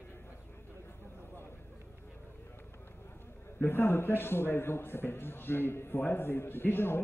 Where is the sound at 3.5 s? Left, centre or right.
Left.